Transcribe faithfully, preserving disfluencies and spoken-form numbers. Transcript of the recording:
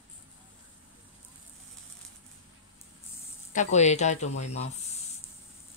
タコ入れたいと思います。